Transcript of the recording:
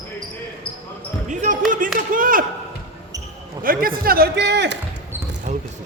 민서 good, 민서 good. 넓게 쓰자, 넓게. 다 긁혔어.